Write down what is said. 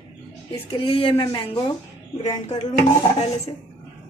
इसके लिए ये मैं मैंगो ग्राइंड कर लूँगी पहले से।